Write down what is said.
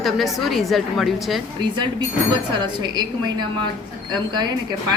તમને શું રિઝલ્ટ મળ્યું છે? રિઝલ્ટ બી ખૂબ જ સરસ છે. એક મહિનામાં એમ કહીએ ને કે 5.